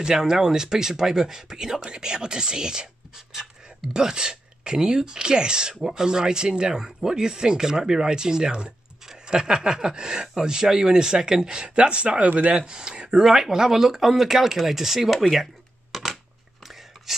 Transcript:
Down now on this piece of paper, but you're not going to be able to see it. But can you guess what I'm writing down? What do you think I might be writing down? I'll show you in a second. That's that over there. Right, we'll have a look on the calculator, see what we get.